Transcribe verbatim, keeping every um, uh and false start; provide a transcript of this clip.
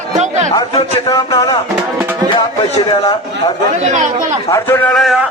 अर्जुन सीताराम नाना या पैसे द्यायला. अर्जुन, अर्जुन नाना या.